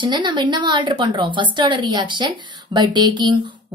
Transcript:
நம்ம என்னவா ஆல்டர் பண்றோம்? First order reaction by taking.